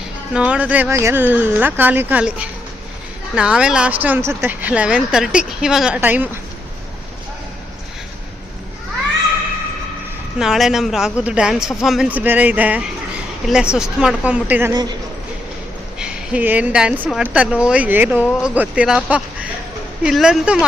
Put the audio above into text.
ನೋಡಿದ್ರೆ ಇವಾಗ ಎಲ್ಲ ಖಾಲಿ ಖಾಲಿ. ನಾವೇ ಲಾಸ್ಟ್ ಅನಿಸುತ್ತೆ. 11:30 ಇವಾಗ ಟೈಮ್. ನಾಳೆ ನಮ್ಮ ರಾಘುದು ಡ್ಯಾನ್ಸ್ ಪರ್ಫಾರ್ಮೆನ್ಸ್ ಬೇರೆ ಇದೆ. ಇಲ್ಲೇ ಸುಸ್ತು ಮಾಡ್ಕೊಂಬಿಟ್ಟಿದ್ದಾನೆ. ಏನು ಡ್ಯಾನ್ಸ್ ಮಾಡ್ತಾನೋ ಏನೋ ಗೊತ್ತಿಲ್ಲಪ್ಪ. ಇಲ್ಲಂತೂ.